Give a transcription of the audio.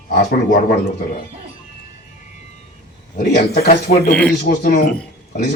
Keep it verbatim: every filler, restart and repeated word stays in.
Hospital గోడ పడగొడతారా? మరి ఎంత కష్టపడి డబ్బులు తీసుకొస్తున్నావు కనీసం.